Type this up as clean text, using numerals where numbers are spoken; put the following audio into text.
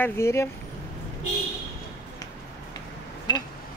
Проверим.